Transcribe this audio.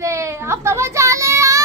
अब तो बचा ले।